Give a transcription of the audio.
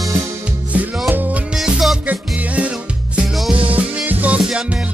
Si lo único que quiero, si lo único que anhelo.